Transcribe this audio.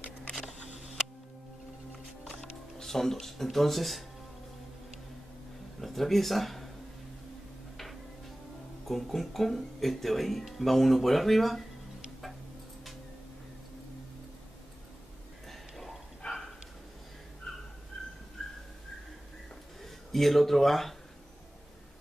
Son dos. Entonces, nuestra pieza con, este va ahí, va uno por arriba. Y el otro va.